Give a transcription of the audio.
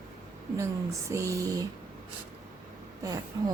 14 86